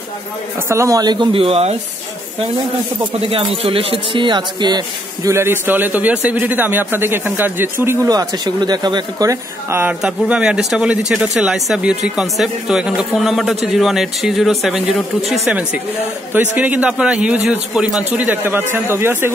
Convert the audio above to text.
আসসালামু আলাইকুম viewers, family ফ্রেন্ডসের পক্ষ থেকে আমি চলে এসেছি আজকে জুয়েলারি স্টলে। তো ভিউয়ার্স, এই ভিডিওটিতে আমি আপনাদেরকে এখানকার যে চুড়িগুলো আছে সেগুলো দেখাবো এক এক করে। আর তার পূর্বে আমি অ্যাড্রেসটা বলে দিচ্ছি, এটা হচ্ছে লাইসা বিউটি কনসেপ্ট। তো এখানকার ফোন নাম্বারটা হচ্ছে 01830702376। তো স্ক্রিনে কিন্তু আপনারা হিউজ হিউজ পরিমাণ চুড়ি দেখতে পাচ্ছেন। তো ভিউয়ার্স,